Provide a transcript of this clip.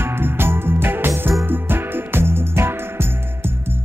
(no speech)